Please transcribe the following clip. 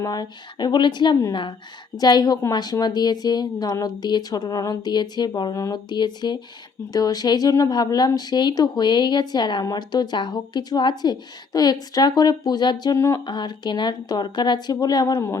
আমি বলেছিলাম না। যাই হোক, মাসিমা দিয়েছে, ননদ দিয়ে, ছোটো ননদ দিয়েছে, বড় ননদ দিয়েছে। তো সেই জন্য ভাবলাম সেই তো হয়েই গেছে, আর আমার তো যা হোক কিছু আছে, তো এক্সট্রা করে পূজার জন্য আর কেনার দরকার আছে বলে আমার মনে।